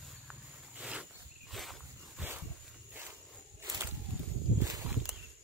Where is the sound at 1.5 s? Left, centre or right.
Centre.